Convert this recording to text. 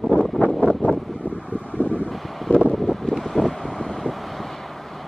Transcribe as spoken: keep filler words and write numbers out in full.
(no speech)